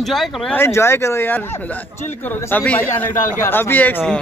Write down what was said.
Enjoy करो यार, enjoy करो यार, चिल करो। जैसे अभी भाई ऐनक डाल के आ रहा अभी एक।